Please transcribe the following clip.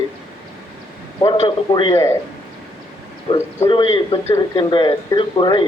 போற்றக்கூடிய ஒரு பெருமையை பெற்றிருக்கின்ற திருக்குறளை.